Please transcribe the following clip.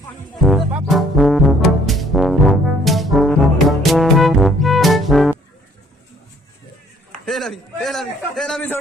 Helami, helami, helami.